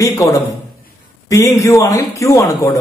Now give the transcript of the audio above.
P codomain. പിയും Q ആണെങ്കിൽ Q ആണ്.